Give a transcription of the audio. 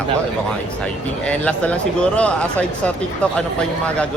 Ako, mukhang exciting. And last na lang siguro, aside sa TikTok, ano pa yung mga gagawin?